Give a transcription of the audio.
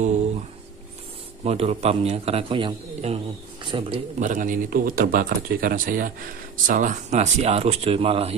Modul pumpnya, karena kok yang saya beli barengan ini tuh terbakar cuy, karena saya salah ngasih arus cuy, malah.